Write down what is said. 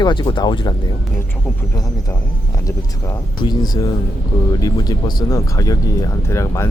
가지고 나오질 않네요. 네, 조금 불편합니다. 안전벨트가. 9인승 그 리무진 버스는 가격이 한 대략